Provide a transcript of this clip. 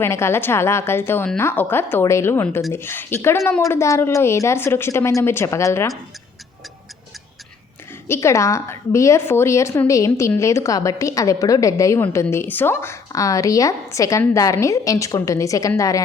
వెనకాల చాలా ఆకలితో ఉన్న ఒక తోడేలు ఉంటుంది. ఇక్కడున్న మూడు దారుల్లో ఏ దారి సురక్షితమైందో మీరు చెప్పగలరా? ఇక్కడ బియర్ 4 ఇయర్స్ నుండి ఏం తినలేదు కాబట్టి అది ఎప్పుడో డెడ్ అయి ఉంటుంది. సో రియా సెకండ్ దారిని ఎంచుకుంటుంది. సెకండ్ దారి.